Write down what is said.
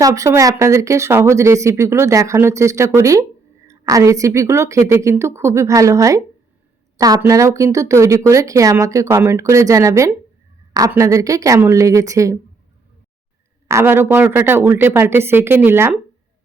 সবসময় আপনাদেরকে সহজ রেসিপিগুলো দেখানোর চেষ্টা করি, আর রেসিপিগুলো খেতে কিন্তু খুবই ভালো হয়। তা আপনারাও কিন্তু তৈরি করে খেয়ে আমাকে কমেন্ট করে জানাবেন আপনাদেরকে কেমন লেগেছে। আবারও পরোটাটা উল্টে পাল্টে সেকে নিলাম।